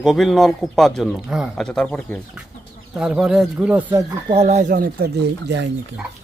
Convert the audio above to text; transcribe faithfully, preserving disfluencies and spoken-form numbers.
গভীর নলকূপ পাওয়ার জন্য। হ্যাঁ। আচ্ছা, তারপরে কি হয়েছে? তারপরে গুরুস্থান কল আছে অনেকটা দিয়ে দেয়নি কেউ।